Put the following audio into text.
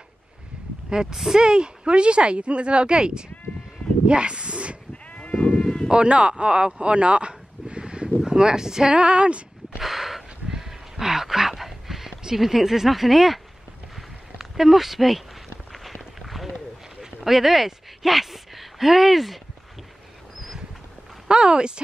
Let's see. What did you say? You think there's a little gate? Yes. Or not. Uh-oh, or not. I might have to turn around. Oh, crap. Stephen thinks there's nothing here. There must be. Oh, yeah, there is. Yes, there is. Oh, it's